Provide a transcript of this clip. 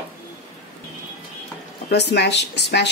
आपलं स्मॅश.